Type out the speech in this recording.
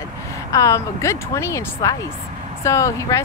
A good 20-inch slice. So he